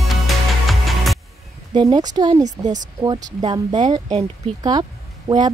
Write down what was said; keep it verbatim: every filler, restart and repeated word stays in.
The next one is the squat dumbbell and pickup, where